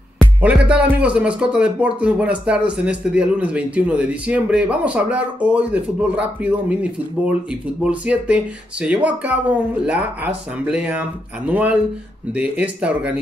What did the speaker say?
Hola, ¿qué tal amigos de Mascota Deportes? Muy buenas tardes en este día lunes 21 de diciembre. Vamos a hablar hoy de fútbol rápido, mini fútbol y fútbol 7. Se llevó a cabo la asamblea anual de esta organización.